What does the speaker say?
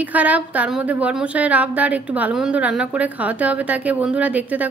খারাপ, তার মধ্যে বরমশাইয়ের আবদার একটু ভালো মন্দ রান্না করে খাওয়াতে হবে তাকে। বন্ধুরা দেখতে থাকো।